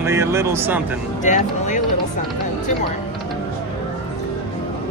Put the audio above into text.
A little something. Definitely a little something. Two more.